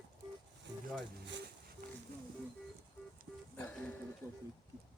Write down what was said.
Ідеально. Да.